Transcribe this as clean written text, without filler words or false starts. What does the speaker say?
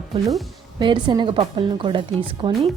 వేరుశనగ పప్పులను కూడా తీసుకొని.